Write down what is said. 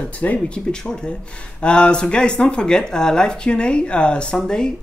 Today we keep it short, eh? So guys, don't forget, live Q&A Sunday.